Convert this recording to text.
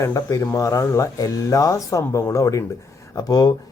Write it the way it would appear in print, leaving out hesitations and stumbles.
വേണ്ട പെരുമാറാനുള്ള എല്ലാ സംഭവങ്ങളും അവിടെ ഉണ്ട്. അപ്പോൾ